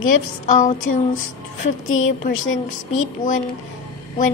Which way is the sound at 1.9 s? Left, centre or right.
Left.